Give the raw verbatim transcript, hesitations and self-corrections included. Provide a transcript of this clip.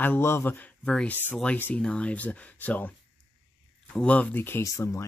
I love very slicey knives, so love the K-Slim line.